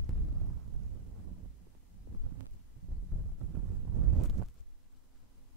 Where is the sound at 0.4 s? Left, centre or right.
Right.